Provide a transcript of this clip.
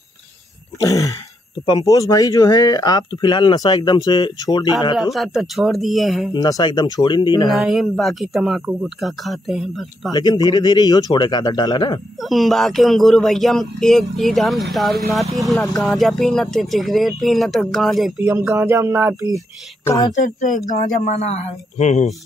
तो पंपोज भाई जो है, आप तो फिलहाल नशा एकदम से छोड़ दी ना? नशा तो छोड़ दिए हैं। नशा एकदम छोड़ ही दी ना? नहीं, बाकी तम्बाकू गुटखा खाते हैं बस। लेकिन धीरे धीरे यो छोड़े का आदत डाला ना। बाकी हम गुरु भैया, हम एक चीज, हम दारू ना पी, ना गांजा पी, ना तो सिगरेट पी, ना तो गांजे पी। हम गांजा हम ना पी, कहाँ से गांजा मना है।